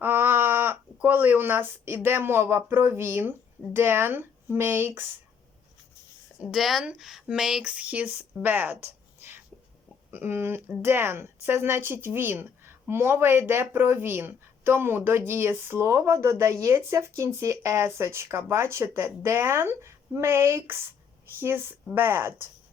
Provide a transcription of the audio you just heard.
Коли у нас йде мова про він, Dan makes his bed. Dan – це значить він. Мова йде про він. Тому до дієслова додається в кінці есочка. Бачите? Dan makes his bed.